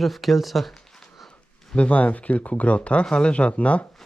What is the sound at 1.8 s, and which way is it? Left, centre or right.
Speech, left.